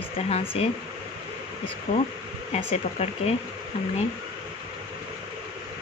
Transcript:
इस तरह से इसको ऐसे पकड़ के हमने।